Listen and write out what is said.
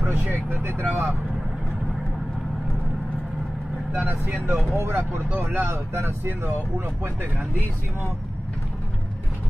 Proyecto, este trabajo. Están haciendo obras por todos lados, están haciendo unos puentes grandísimos.